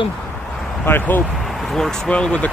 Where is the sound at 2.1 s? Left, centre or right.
Left.